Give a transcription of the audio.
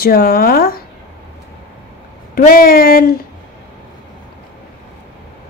Ja 12.